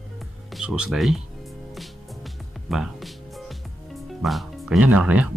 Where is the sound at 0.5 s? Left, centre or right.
Centre.